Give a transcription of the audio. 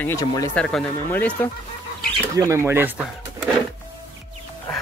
Han hecho molestar cuando me molesto. Yo me molesto.